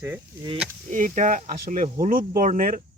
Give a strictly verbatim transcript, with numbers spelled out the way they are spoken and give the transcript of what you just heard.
এই- এইটা আসলে হলুদ বর্ণের।